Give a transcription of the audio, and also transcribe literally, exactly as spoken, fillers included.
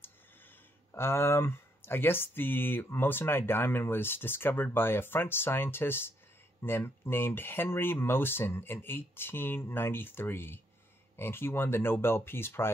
Um, I guess the Moissanite diamond was discovered by a French scientist named Henry Moissan in eighteen ninety-three, and he won the Nobel Peace Prize.